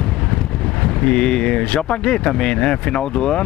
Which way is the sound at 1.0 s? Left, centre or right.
Left.